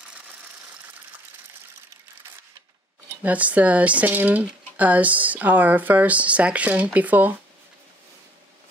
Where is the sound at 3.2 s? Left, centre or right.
Centre.